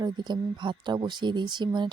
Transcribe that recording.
ওইদিকে আমি ভাতটাও বসিয়ে দিয়েছি, মানে।